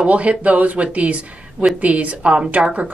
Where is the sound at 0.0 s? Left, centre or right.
Right.